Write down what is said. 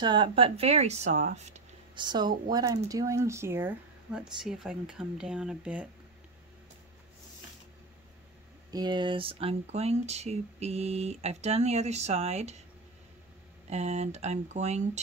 But very soft. So what I'm doing here, let's see if I can come down a bit, is I'm going to be, I've done the other side, and I'm going